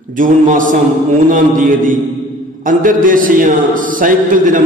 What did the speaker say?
June മാസം 3-ാം തീയതി അന്തർദേശീയ സൈക്കിൾ ദിനം.